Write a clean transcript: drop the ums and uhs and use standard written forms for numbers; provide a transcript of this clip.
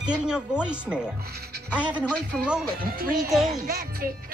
Getting a voicemail. I haven't heard from Lola in 3 days. That's it.